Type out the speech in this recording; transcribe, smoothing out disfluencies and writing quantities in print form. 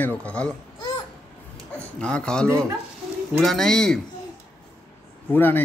रोका, खा लो। हाँ खा लो, पूरा नहीं, पूरा नहीं।